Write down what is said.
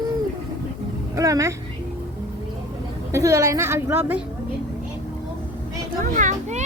อร่อยไหม มันคืออะไรนะ เอาอีกรอบไหม มะพร้าว